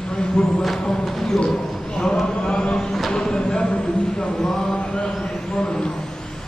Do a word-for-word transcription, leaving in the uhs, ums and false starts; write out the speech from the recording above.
Trying to put him back on the field. Sean not making that effort, but he's got a lot of traffic in front of him.